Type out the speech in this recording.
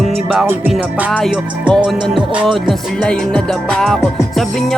Yung iba akong pinapayo. Oo, nanood lang sila yung nadapa ko. Sabi niya.